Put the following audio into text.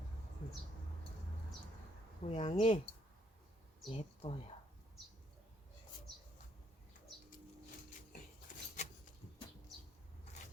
모양이 예뻐요.